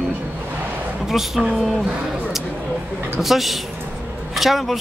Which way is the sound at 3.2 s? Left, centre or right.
Centre.